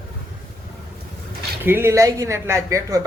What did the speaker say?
ખીલી લાગી ને એટલે આજ બેઠો.